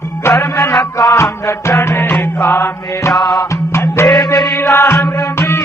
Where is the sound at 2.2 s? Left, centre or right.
Left.